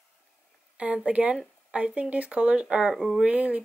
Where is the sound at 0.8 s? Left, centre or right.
Right.